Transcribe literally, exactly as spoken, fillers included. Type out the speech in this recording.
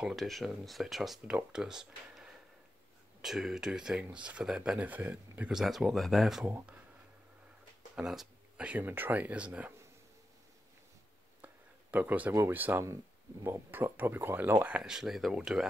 Politicians, they trust the doctors to do things for their benefit because that's what they're there for. And that's a human trait, isn't it? But of course there will be some, well, pro- probably quite a lot actually, that will do it.